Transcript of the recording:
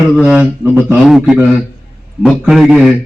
ನಮ್ಮ ತಾಲೂಕಿನ ಮಕ್ಕಳಿಗೆ.